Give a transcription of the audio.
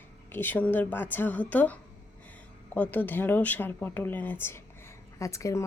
কি সুন্দর বাছা হতো, কত ঢেঁড়স আর পটল এনেছে আজকের।